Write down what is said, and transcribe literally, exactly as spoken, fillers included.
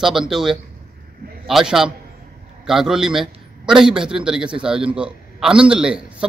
बनते हुए आज शाम कांकरोली में बड़े ही बेहतरीन तरीके से इस आयोजन को आनंद ले सब।